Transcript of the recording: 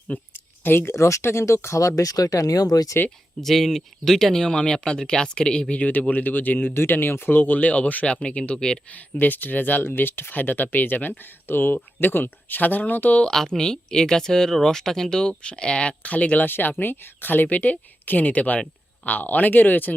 এই রসটা কিন্তু খাবার বেশ কয়েকটা নিয়ম রয়েছে, যে দুইটা নিয়ম আমি আপনাদেরকে আজকের এই ভিডিওতে বলে দেবো। যে দুইটা নিয়ম ফলো করলে অবশ্যই আপনি কিন্তু এর best result, best ফায়দাটা পেয়ে যাবেন। তো দেখুন, সাধারণত আপনি এই গাছের রসটা কিন্তু এক খালি গ্লাসে আপনি খালি পেটে খেয়ে নিতে পারেন। অনেকে রয়েছেন।